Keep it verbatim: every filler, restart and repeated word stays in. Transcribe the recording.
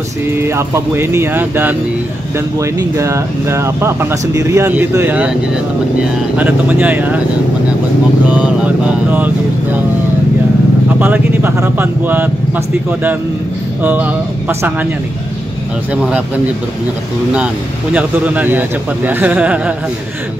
Si apa Bu Eni ya, Iya, dan Eni. Dan Bu Eni nggak nggak apa apa nggak sendirian iya, gitu ya. Sendirian, jadi ada temennya. Ada temennya ya. Ada temennya buat ngobrol, buat apa, ngobrol gitu. Ya. Apalagi nih Pak harapan buat Mas Tiko dan uh, pasangannya nih? Kalau saya mengharapkan dia punya keturunan. Punya keturunan iya, ya, cepat ya. Iya, iya, keturunan.